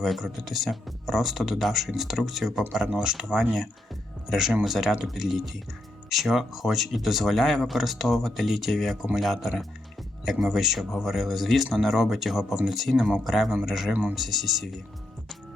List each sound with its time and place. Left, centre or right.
0.0 s speech: centre
13.9 s speech: centre
14.2 s speech: centre